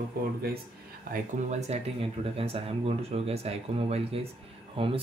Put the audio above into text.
About guys iQOO mobile setting, and today friends I am going to show you guys iQOO mobile guys home.